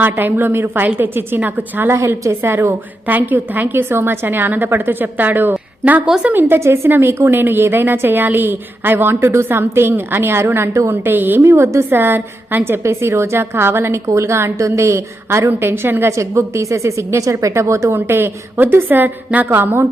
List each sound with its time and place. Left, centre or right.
0.0 s a woman's voice: right
1.9 s a woman's voice: right
6.1 s a woman's voice: centre
6.6 s a woman's voice: right
11.0 s a woman's voice: right
11.4 s a woman's voice: right
11.9 s a woman's voice: right
16.1 s a woman's voice: right